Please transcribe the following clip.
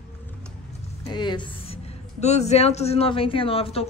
Esse. 299. Tô